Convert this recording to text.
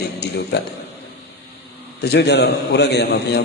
ဒီလိုကတ်တယ်။တချို့ကျတော့ဘုရားကရာမှာဘုရား။